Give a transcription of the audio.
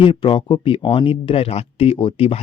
প্রকোপী অনিদ্রায় রাত্রি অতিবাহিত।